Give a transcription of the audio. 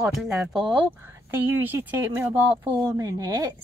Level. They usually take me about 4 minutes.